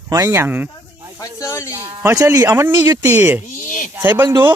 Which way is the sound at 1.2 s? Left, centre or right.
Left.